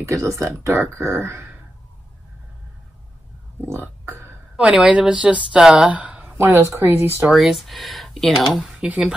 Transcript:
It gives us that darker look. So anyways, it was just one of those crazy stories. You know, you can